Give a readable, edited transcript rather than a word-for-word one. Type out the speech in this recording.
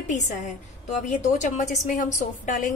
पीसा है। तो अब ये 2 चम्मच इसमें हम सौंफ डालेंगे।